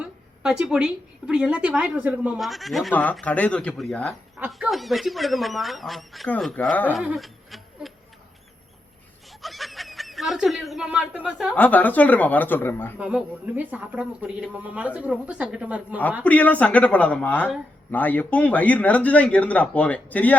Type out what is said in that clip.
பச்சி பொடி இப்படி எல்லாத்தையும் வாங்கிட்டு வர சொல்லுங்க மாமா. ஏம்மா, கடையை துவைக்க போறியா? அக்காவுக்கு பச்சி போடணும் மாமா. அக்காவுக்கா? வர சொல்லிருக்கு மாமா அடுத்த மாசம். ஆ, வர சொல்றேம்மா, வர சொல்றேம்மா. மாமா, ஒண்ணுமே சாப்பிடாம போறீங்களே மாமா, மனசுக்கு ரொம்ப சங்கடமா இருக்கு மாமா. அப்படியெல்லாம் சங்கடப்படாதம்மா. நான் எப்பவும் வயிறு நிறைஞ்சுதான் இங்க இருந்து நான் போவேன், சரியா?